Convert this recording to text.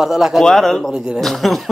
Quarrel. Maqli jiray.